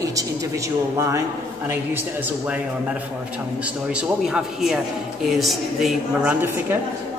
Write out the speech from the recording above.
Each individual line, and I used it as a way or a metaphor of telling the story. So what we have here is the Miranda figure.